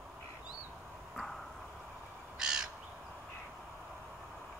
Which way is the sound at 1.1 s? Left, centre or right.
Centre.